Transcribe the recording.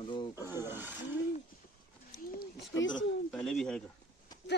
इसके अंदर पहले भी है।